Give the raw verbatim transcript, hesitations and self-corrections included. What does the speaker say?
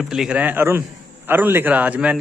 लिख रहे हैं अरुण, अरुण लिख रहा आज मैं।